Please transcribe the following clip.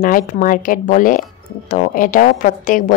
Night market বলে। তো এটাও প্রত্যেক।